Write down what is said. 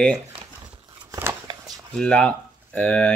La